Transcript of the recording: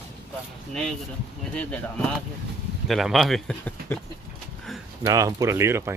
Cajas negras, pues es de la mafia. De la mafia. No, son puros libros, pa.